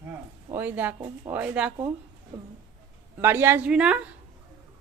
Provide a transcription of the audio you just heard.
ওই দেখো, ওই দেখো, বাড়ি আসবি না?